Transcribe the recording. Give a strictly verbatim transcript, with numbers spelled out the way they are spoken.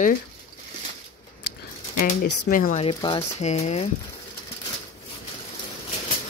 And इसमें हमारे पास है।